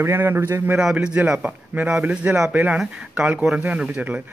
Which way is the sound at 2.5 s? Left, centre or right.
Right.